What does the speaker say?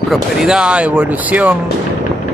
Prosperidad, evolución.